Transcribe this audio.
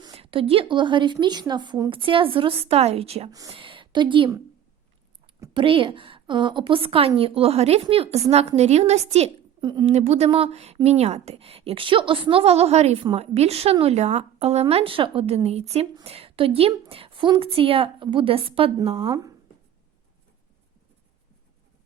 Тоді логарифмічна функція зростаюча. Тоді при опусканні логарифмів знак нерівності не будемо міняти. Якщо основа логарифма більше нуля, але менше одиниці, тоді функція буде спадна.